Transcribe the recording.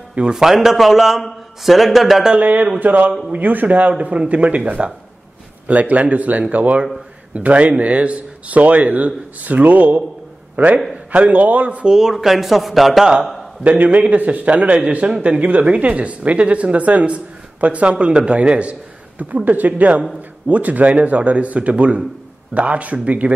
You will find the problem, select the data layer, which are all, you should have different thematic data like land use, land cover, dryness, soil, slope, right? Having all four kinds of data, then you make it as a standardization, then give the weightages. Weightages in the sense, for example, in the drainage, to put the check dam, which drainage order is suitable, that should be given.